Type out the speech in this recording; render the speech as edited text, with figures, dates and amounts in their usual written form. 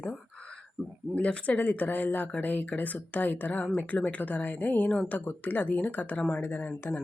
Left ಸೈಡಲ್ಲಿ ಈ ಥರ ಎಲ್ಲ ಆ ಕಡೆ ಈ ಕಡೆ ಸುತ್ತ ಈ ಥರ ಮೆಟ್ಲು ಮೆಟ್ಲು ಥರ ಇದೆ. ಏನು ಅಂತ ಗೊತ್ತಿಲ್ಲ, ಅದು ಏನಕ್ಕೆ ಆ ಥರ ಮಾಡಿದ್ದಾರೆ ಅಂತ.